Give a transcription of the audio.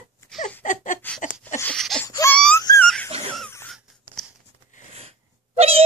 What are you